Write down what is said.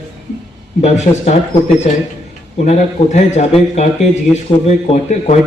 ব্যবসা স্টার্ট করতে চায়, ওনারা কোথায় যাবে, কাকে জিজ্ঞেস করবে, কয়টা।